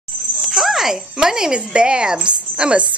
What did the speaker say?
Hi, my name is Babs. I'm a